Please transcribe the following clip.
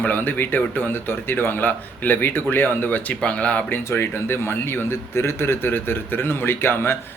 நம்மளை வந்து வீட்டை விட்டு வந்து துரத்திடுவாங்களா, இல்லை வீட்டுக்குள்ளேயே வந்து வச்சுப்பாங்களா அப்படின்னு சொல்லிட்டு வந்து மல்லி வந்து திரு திரு திரு திரு திருன்னு முழிக்காமல்.